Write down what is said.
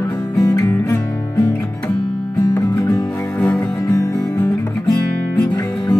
(no speech)